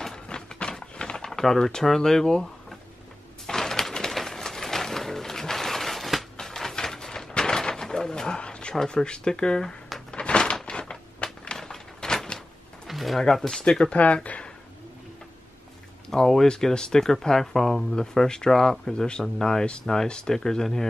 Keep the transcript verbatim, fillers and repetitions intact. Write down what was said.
Got a return label. Got a Trifreak sticker. And I got the sticker pack. Always get a sticker pack from the first drop because there's some nice, nice stickers in here.